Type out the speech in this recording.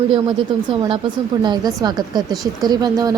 व्हिडिओमध्ये तुमचं मनापासून पुन्हा एकदा स्वागत करते. शेतकरी बांधवांना.